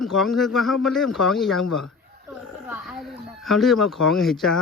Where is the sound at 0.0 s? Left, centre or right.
Centre.